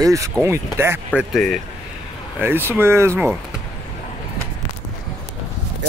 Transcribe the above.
Com intérprete. É isso mesmo.